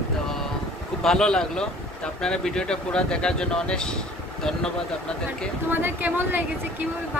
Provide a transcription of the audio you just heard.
তো খুব ভালো লাগলো। তো আপনারা ভিডিওটা পুরো দেখার জন্য অনেক ধন্যবাদ আপনাদেরকে। তোমাদের কেমন লেগেছে, কিভাবে?